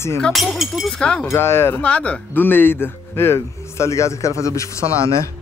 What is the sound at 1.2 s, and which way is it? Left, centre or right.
Speech, left.